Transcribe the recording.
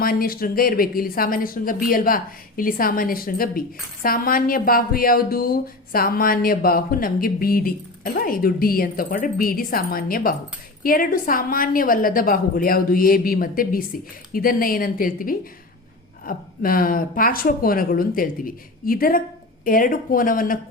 ಸಾಮಾನ್ಯ ಶೃಂಗ ಇರಬೇಕು. ಇಲ್ಲಿ ಸಾಮಾನ್ಯ ಶೃಂಗ ಬಿ ಅಲ್ವಾ? ಇಲ್ಲಿ ಸಾಮಾನ್ಯ ಶೃಂಗ ಬಿ. ಸಾಮಾನ್ಯ ಬಾಹು ಯಾವುದು? ಸಾಮಾನ್ಯ ಬಾಹು ನಮಗೆ BD ಅಲ್ವಾ? ಇದು ಡಿ ಅಂತ ತಗೊಂಡ್ರೆ BD ಸಾಮಾನ್ಯ ಬಾಹು. ಎರಡು ಸಾಮಾನ್ಯವಲ್ಲದ ಬಾಹುಗಳು ಯಾವುದು? AB ಮತ್ತು BC. ಇದನ್ನು ಏನಂತ ಹೇಳ್ತೀವಿ? ಪಾರ್ಶ್ವಕೋನಗಳು ಅಂತ ಹೇಳ್ತೀವಿ. ಇದರ ಎರಡು ಕೋನವನ್ನು.